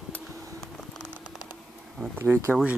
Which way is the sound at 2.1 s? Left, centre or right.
Right.